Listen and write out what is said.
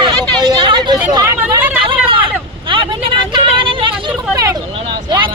నా బిడ్డ నాకు కావాలని లక్షలు కుప్పాడు.